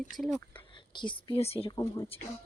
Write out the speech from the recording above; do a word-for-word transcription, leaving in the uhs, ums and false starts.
হয়েছিল, ক্রিসপিও সেরকম হয়েছিল।